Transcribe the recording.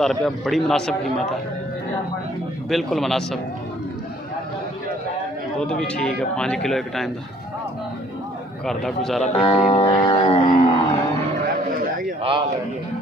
روپیہ بڑی مناسب قیمت ہے، بالکل مناسب۔ ددھ وی ٹھیک ہے، 5 کلو اک ٹائم دا، گھر دا گزارا بہترین۔